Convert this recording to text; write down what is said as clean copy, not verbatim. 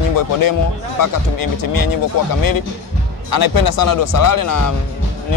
Nyimbo ipo demo mpaka imetimia nyimbo kuwa kamili. Anaipenda sana Dosalale na ni